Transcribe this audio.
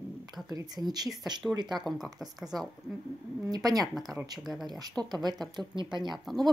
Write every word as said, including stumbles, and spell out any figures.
как говорится, нечисто, что ли, так он как-то сказал. Непонятно, короче говоря, что-то в этом тут непонятно. Ну, в